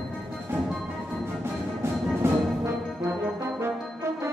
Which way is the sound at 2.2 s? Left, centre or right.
Right.